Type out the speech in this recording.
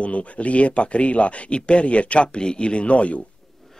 Lijepa krila i perje čaplji ili noju.